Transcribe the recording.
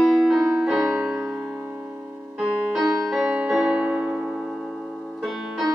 (no speech)